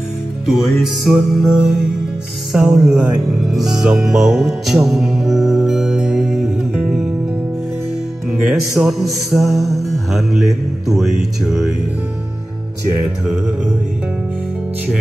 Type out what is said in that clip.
Tuổi xuân ơi sao lạnh dòng máu trong người, nghe xót xa hằn lên tuổi trời trẻ thơ ơi.